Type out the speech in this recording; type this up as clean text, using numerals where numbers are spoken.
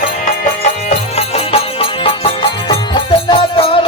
ખતના.